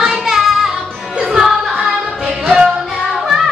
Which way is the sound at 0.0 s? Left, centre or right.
Centre.